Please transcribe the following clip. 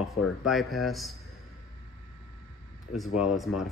Muffler bypass, as well as